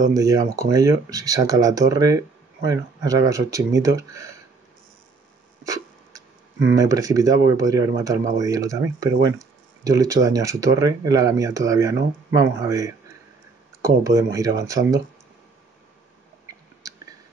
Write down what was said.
Dónde llegamos con ellos. Si saca la torre, bueno, ha sacado esos chismitos. Me he precipitado porque podría haber matado al mago de hielo también, pero bueno, yo le he hecho daño a su torre, él a la mía todavía no. Vamos a ver cómo podemos ir avanzando.